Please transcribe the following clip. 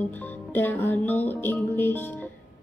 There are no English.